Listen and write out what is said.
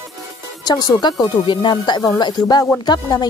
Trong số các cầu thủ Việt Nam tại vòng loại thứ 3 World Cup năm